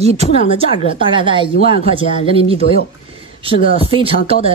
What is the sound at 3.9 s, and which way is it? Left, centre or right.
Speech, centre.